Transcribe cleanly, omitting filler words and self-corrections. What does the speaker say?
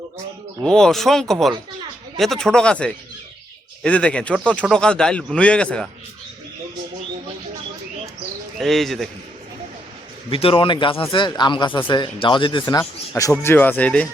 ও অসংখ্য ফল, এ তো ছোট গাছে। এই যে দেখেন ছোট ছোট গাছ, ডাইল নুয়ে গেছে গা। এই যে দেখেন ভিতরে অনেক গাছ আছে, আম গাছ আছে, যাওয়া যেতেছে না, আর সবজিও আছে। এই।